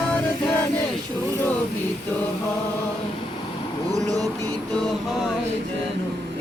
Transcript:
ধ্যানে সুরভিত হয়, পুলকিত হয় যেন।